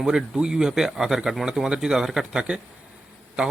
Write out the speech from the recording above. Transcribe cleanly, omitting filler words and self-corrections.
নম্বরে, Do you have a Aadhaar card? মানে তোমাদের যদি আধার কার্ড থাকে।